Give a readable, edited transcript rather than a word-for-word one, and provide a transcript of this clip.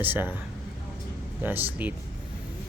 Sa gas lead.